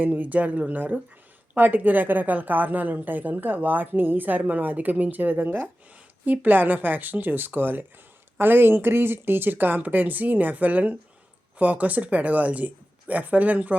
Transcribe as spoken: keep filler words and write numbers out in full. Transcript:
విద్యార్థులు ఉన్నారు. వాటికి రకరకాల కారణాలు ఉంటాయి కనుక వాటిని ఈసారి మనం అధిగమించే విధంగా ఈ plan of action చూసుకోవాలి. అలాగే increase teacher competency in F L N focused pedagogy. F L N.